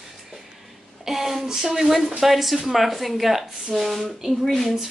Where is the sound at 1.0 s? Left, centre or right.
Centre.